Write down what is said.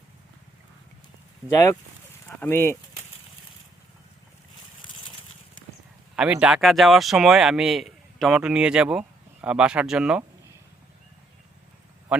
যাই হোক, আমি ঢাকা যাওয়ার সময় আমি টমেটো নিয়ে যাব বাসার জন্য।